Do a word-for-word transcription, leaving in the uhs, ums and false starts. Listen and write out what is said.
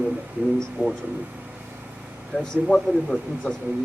і неушкодженою. Хай всі матері дождуться свої.